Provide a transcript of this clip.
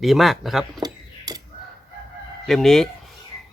ดีมากนะครับ เล่มนี้